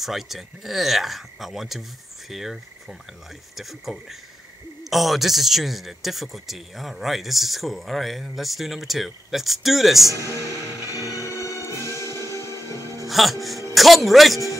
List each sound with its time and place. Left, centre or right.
0.0 s speech: centre
10.1 s speech: right
11.1 s music: left
13.0 s speech: centre